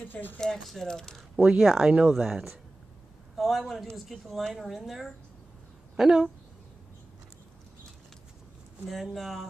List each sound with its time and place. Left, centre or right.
0.0 s speech: left
0.4 s speech: centre
1.3 s speech: right
1.6 s speech: centre
3.3 s speech: centre
5.9 s speech: centre
8.8 s speech: centre